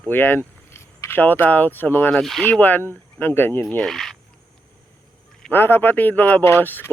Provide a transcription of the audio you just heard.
Po yan. Shout out sa mga nag-iwan ng ganyan yan. Mga kapatid, mga boss,